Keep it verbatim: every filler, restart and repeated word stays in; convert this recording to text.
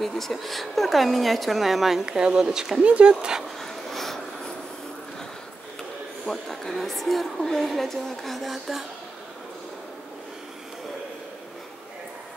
Видите, такая миниатюрная маленькая лодочка Мидвет. Вот так она сверху выглядела когда-то.